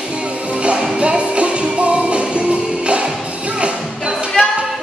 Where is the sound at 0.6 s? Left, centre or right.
Right.